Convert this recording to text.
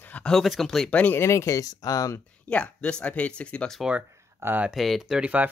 I hope it's complete. But in any case, yeah, this I paid 60 bucks for. I paid 35.